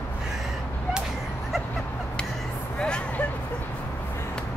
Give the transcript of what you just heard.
Right.